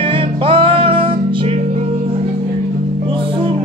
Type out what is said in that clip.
Batiku.